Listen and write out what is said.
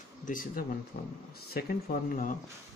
This is the one formula. Second formula,